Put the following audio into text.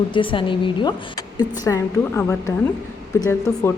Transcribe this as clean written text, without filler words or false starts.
చేశాను ఈ video. It's time to our turn. పిల్లలతో ఫోటో.